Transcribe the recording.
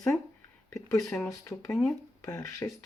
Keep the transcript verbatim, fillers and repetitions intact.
Підписуємо ступені. Перший.